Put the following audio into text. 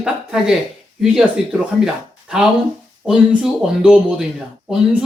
따뜻하게 유지할 수 있도록 합니다. 다음은 온수 온도 모드입니다. 온수